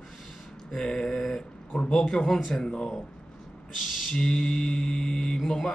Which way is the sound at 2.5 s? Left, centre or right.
Left.